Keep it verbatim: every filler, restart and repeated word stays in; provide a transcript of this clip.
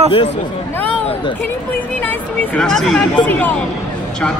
This one. No. Can you please be nice to me? Can I see I see y'all?